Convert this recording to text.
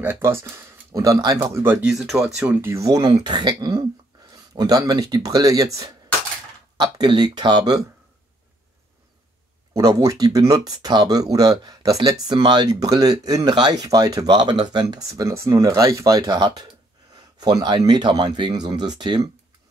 Etwas und dann einfach über die Situation die Wohnung tracken und dann, wenn ich die Brille jetzt abgelegt habe oder wo ich die benutzt habe oder das letzte Mal die Brille in Reichweite war, wenn das nur eine Reichweite hat von 1 Meter meinetwegen, so ein System,